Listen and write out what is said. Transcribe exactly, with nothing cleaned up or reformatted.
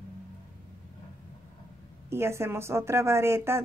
Y hacemos otra vareta.